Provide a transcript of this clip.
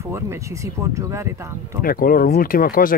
Forme ci si può giocare tanto. Ecco, allora un'ultima cosa.